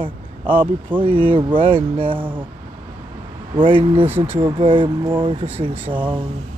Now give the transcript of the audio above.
I'll be playing it right now. Writing this into a very more interesting song.